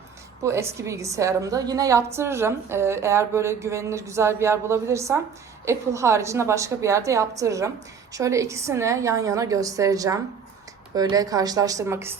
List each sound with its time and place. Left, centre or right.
0.4 s a woman's voice: centre